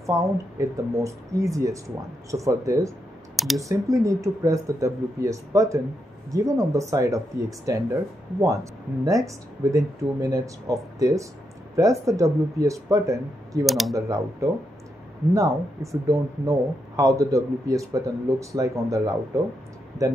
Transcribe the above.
Found it the most easiest one. So for this, you simply need to press the WPS button given on the side of the extender once. Next, within 2 minutes of this, press the WPS button given on the router. Now, if you don't know how the WPS button looks like on the router, then